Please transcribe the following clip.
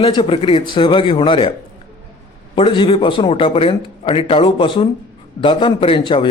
बोलण्याच्या प्रक्रियेत सहभागी होणाऱ्या पडजिभेपासून ओठापर्यंत आणि टाळूपासून दातांपर्यंतच्या.